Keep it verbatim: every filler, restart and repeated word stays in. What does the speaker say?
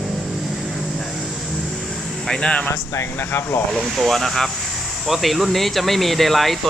ไฟหน้า Mustang นะครับ หล่อลงตัวนะครับ ปกติรุ่นนี้จะไม่มี Daylight ตัว